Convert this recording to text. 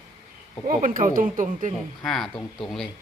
โอ้ เพิ่นเข้าตรงๆ ตัวนี้ 65 ตรงๆ เลย